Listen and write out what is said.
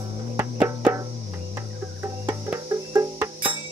(no speech)